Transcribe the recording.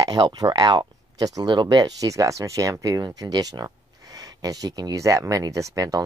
Helped her out just a little bit. She's got some shampoo and conditioner, and she can use that money to spend on